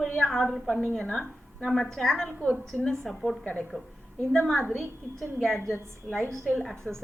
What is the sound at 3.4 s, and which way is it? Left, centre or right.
Speech, centre.